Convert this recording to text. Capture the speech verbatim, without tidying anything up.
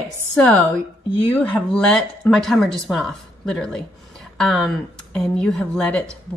So you have let, my timer just went off, literally. Um, and you have let it